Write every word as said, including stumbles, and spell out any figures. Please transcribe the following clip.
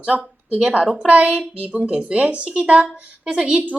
거죠. 그게 바로 프라임 미분 계수의 식이다. 그래서 이 두